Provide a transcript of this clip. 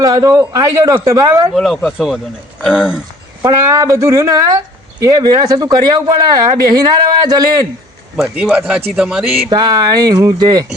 તો આવી જાઓ ડોક્ટર, બરાબર? બોલો, કશો વાંધો નહીં. પણ આ બધું રહ્યું ને એ વેળા થતું કરી આવવું પડે. આ બેહી ના રહેવાય જલીન. બધી વાત સાચી તમારી. તાણી હું તે.